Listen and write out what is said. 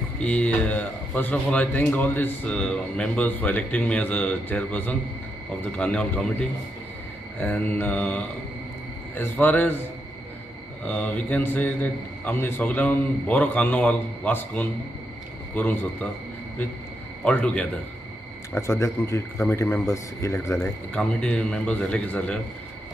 की first of all, I thank all these members for electing me as a chairperson of the Carnival committee. And as far as we can say that आमी सगळ्यान बरो carnival वास्कोन करूंक सोदता with all together. आज सद्याक तुमची committee members elect जाले? Committee members elect जाले.